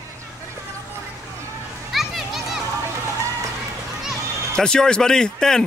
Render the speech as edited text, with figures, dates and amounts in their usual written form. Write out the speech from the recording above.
That's yours, buddy. 10.